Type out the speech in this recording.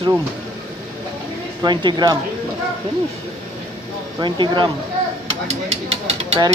Room. 20 gram. Finish. 20 gram.